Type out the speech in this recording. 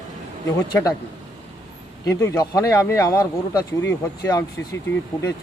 যে হচ্ছেটা কি। কিন্তু যখনই আমি আমার গরুটা চুরি হচ্ছে, আমি সিসিটিভি ফুটেজ।